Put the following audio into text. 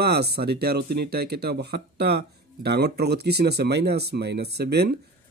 Plus চাৰিটা আৰু তিনিটা কেইটা হ'ব? সাতটা। ডাঙৰ ট্ৰাকত কি চিন আছে? Minus, -7।